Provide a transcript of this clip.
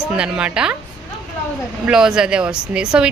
అనమాట. బ్లౌజ్ అదే వస్తుంది. సో.